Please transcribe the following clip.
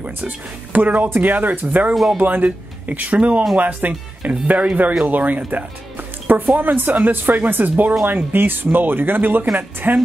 You put it all together, it's very well blended, extremely long lasting, and very, very alluring at that. Performance on this fragrance is borderline beast mode. You're going to be looking at 10